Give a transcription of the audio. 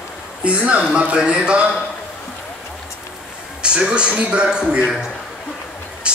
I znam mapę nieba. Czegoś mi brakuje.